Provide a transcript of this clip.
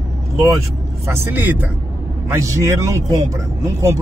Lógico, facilita, mas dinheiro não compra. Não compra.